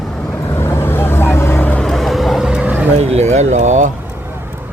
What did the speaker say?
ไม่เหลือหรอ